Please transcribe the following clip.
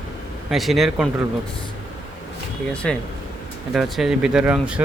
মেশিনের control box, ঠিক আছে। এটা হচ্ছে যে ভিতরের অংশ।